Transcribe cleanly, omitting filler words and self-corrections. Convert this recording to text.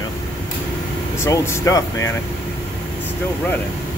This old stuff, man, it's still running.